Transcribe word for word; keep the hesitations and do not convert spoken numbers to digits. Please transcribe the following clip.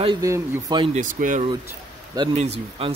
Them, you find the square root. That means you've answered.